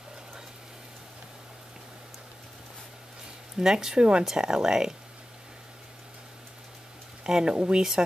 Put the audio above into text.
Next, we went to LA, and we saw